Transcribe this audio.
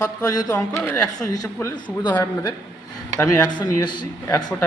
শতকরা যেহেতু অঙ্ক, 100 হিসেব করলে সুবিধা হয় আপনাদের, তাই আমি 100 নিয়ে এসেছি। 100 টাকা।